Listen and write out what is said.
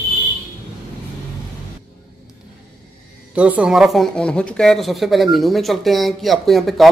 तो दोस्तों हमारा फ़ोन ऑन हो चुका है। तो सबसे पहले मेनू में चलते हैं कि आपको यहाँ पे कॉल।